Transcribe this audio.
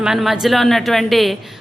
మన మధ్యలో ఉన్నటువంటి